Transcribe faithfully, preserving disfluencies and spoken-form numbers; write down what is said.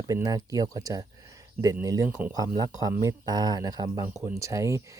เป็นหน้าเกี้ยวก็จะ เด่นในเรื่องของความรักความเมตตานะครับ บางคนใช้